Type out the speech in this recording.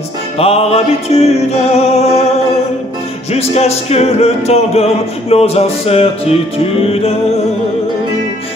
par habitude, jusqu'à ce que le temps gomme nos incertitudes.